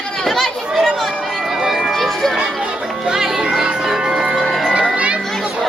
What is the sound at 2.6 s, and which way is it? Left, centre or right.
Music, right.